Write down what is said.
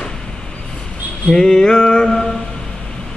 Here.